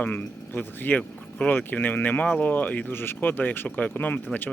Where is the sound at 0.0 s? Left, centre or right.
Left.